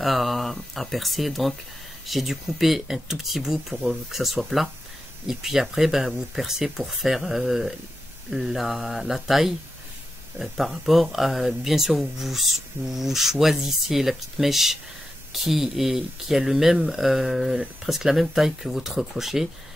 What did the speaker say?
À percer, donc j'ai dû couper un tout petit bout pour que ça soit plat. Et puis après, ben, vous percez pour faire la taille par rapport à, bien sûr, vous choisissez la petite mèche qui a le même, presque la même taille que votre crochet.